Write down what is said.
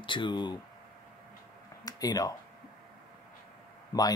To, you know, my